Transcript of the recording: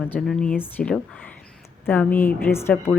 জন্য নিয়ে এসেছিলো। তো আমি এই ড্রেসটা পরে।